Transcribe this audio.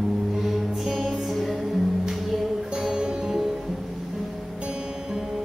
ที่เธอ ยังคงอยู่